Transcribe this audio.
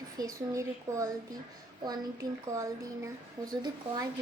ফেসুনির call দিই, অনেকদিন call দিই না। ও যদি কয়।